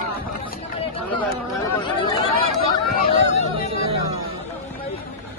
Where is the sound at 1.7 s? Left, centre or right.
Centre.